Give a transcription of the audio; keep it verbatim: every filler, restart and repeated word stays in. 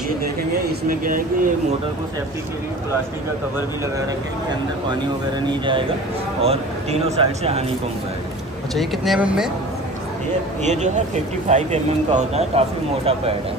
ये देखेंगे इसमें क्या है कि ये मोटर को सेफ्टी के लिए प्लास्टिक का कवर भी लगा रखे हैं कि अंदर पानी वगैरह नहीं जाएगा और तीनों साइड से हनीकॉम्ब है। अच्छा, ये कितने एम एम में? ये ये जो है पचपन एम एम का होता है, काफ़ी मोटा पैड है।